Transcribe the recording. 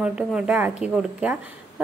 അങ്ങോട്ടും ഇങ്ങോട്ടും ആക്കി കൊടുക്കുക.